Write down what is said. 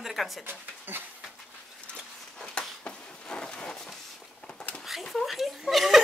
Andere kant zitten. Wacht even, wacht even.